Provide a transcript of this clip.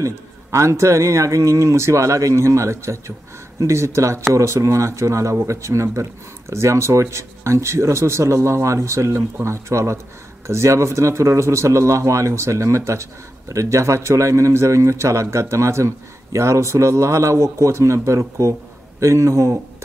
አንተ እኔን ያገኘኝን ሙሲባ አላገኝህም አለቻቸው። እንዲህ ስትላቸው ረሱል መሆናቸውን አላወቀችም ነበር። ከዚያም ሰዎች አንቺ ረሱል ሰለላሁ ዐለይሂ ወሰለም እኮ ናቸው አሏት። ከዚያ በፍጥነት ወደ ረሱል ሰለላሁ ዐለይሂ ወሰለም መጣች። በደጃፋቸው ላይ ምንም ዘበኞች አላጋጠማትም። ያ ረሱላላህ፣ አላወቅኩዎትም ነበር እኮ፣ እነሆ።